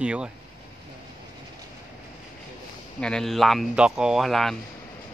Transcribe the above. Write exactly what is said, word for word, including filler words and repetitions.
Nhiều rồi. Ngày này làm đo co lan.